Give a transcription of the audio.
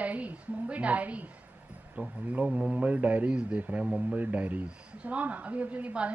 Diaries, Mumbai diaries. तो हम लोग मुंबई डायरीज देख रहे हैं, मुंबई डायरीज। चलाओ ना अभी, अब चलिए बाद।